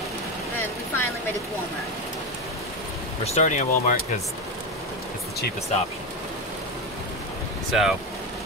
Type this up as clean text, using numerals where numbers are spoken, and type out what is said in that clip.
And we finally made it to Walmart. We're starting at Walmart because it's the cheapest option. So.